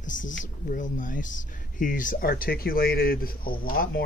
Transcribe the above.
This is real nice. He's articulated a lot more.